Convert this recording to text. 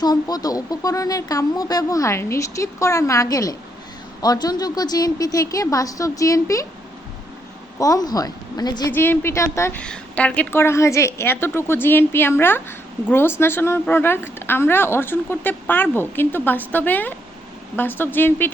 সম্পদ ও উপকরণের কাম্য ব্যবহার নিশ্চিত করা না গেলে অর্জনযোগ্য জিএনপি থেকে বাস্তব জিএনপি কম হয়। মানে যে জিএনপিটা তার টার্গেট করা হয় যে এতটুকু জিএনপি আমরা, gross national product আমরা অর্জন করতে পারবো, কিন্তু বাস্তব জিএনপিটা।